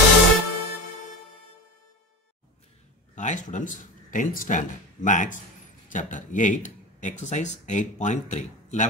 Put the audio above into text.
Hi students, 10th standard Maths, chapter 8, exercise 8.3,